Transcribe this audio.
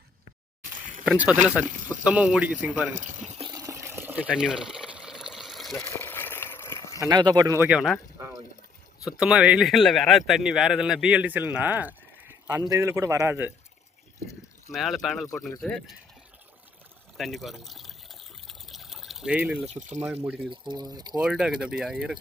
Friends பார்த்தீங்கன்னா சுத்தமாக மூடிக்கிச்சிங்க பாருங்கள். தண்ணி வருது. அண்ணாவுக்கு தான் போட்டுக்கணும். ஓகேவாண்ணா? சுத்தமாக வெயிலே இல்லை, வராது தண்ணி. வேறு எதுனா பிஎல்டிசி இல்லைன்னா அந்த இதில் கூட வராது. மேலே பேனல் போட்டுனுக்குது. தண்ணி பாருங்கள், வெயில் இல்லை, சுத்தமாக மூடிக்குது. கோல்டாக இருக்குது அப்படியா.